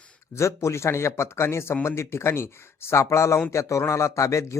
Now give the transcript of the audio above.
Jat police ठाण्याच्या पथकाने संबंधित ठिकाणी सापळा लावून त्या तरुणाला ताब्यात घेऊन.